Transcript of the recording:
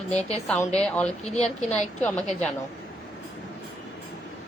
নেটে সাউন্ডে all clear কিনা একটু আমাকে জানাও।